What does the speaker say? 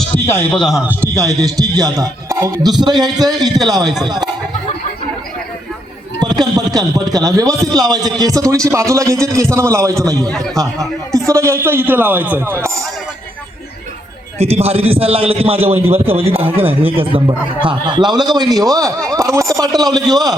Stick आहे बघा, हा स्टिक आहे, ते स्टिक घ्या आता. ओके, दुसरं घ्यायचंय, इथे लावायचंय. पटकन पटकन पटकन, हा, व्यवस्थित लावायचे. केस थोडीशी बाजूला घ्यायचे, केसांना लावायचं नाहीये. हा, तिसरं घ्यायचं, इथे लावायचंय. किती भारी दिसायला लागलं ती माझ्या वहिनी बरं का, बघितलं आहे की नाही? एकच नंबर. हा, लावलं का वहिनी? हो, पार उलट पालटं लावलं की हो.